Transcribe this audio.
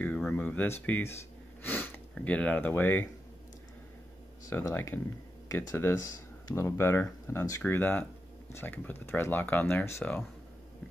Remove this piece or get it out of the way so that I can get to this a little better and unscrew that so I can put the threadlock on there. So.